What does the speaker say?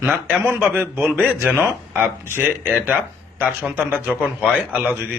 না, এমন ভাবে বলবে যেন সে এটা তার সন্তানটা যখন হয়, আল্লাহ যদি